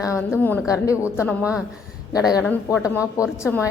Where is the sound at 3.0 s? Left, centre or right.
Centre.